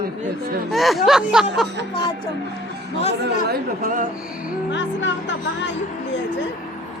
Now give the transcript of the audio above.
Yok ya bacım. Masraf, Olayım da para. Masrafı da bana yükleyecek.